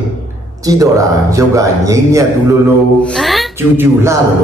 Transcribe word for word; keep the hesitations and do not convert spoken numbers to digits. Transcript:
ကြည့်တော့တာရုပ်ကငိမ့်မြတ်သူလိုလိုကျူကျူလှလို။